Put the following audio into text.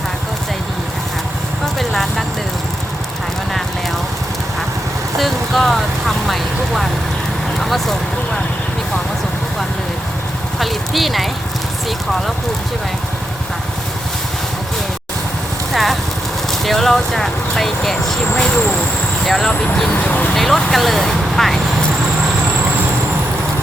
คะก็ใจดีนะคะ ก็เป็นร้านดั้งเดิมขายมานานแล้วนะคะ ซึ่งก็ทำใหม่ทุกวัน เอามาส่งทุกวัน มีของมาส่งทุกวันเลย ผลิตที่ไหนสีขอรภูมิใช่ไหมค่ะ โอเค ค่ะ เดี๋ยวเราจะไปแกะชิมให้ดู เดี๋ยวเราไปกินอยู่ในรถกันเลย ไป